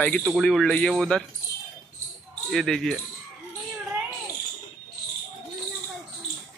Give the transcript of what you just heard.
भाई की टुकड़ी उड़ रही है वो उधर, ये देखिए।